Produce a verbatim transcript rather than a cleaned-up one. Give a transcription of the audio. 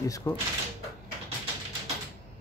इसको।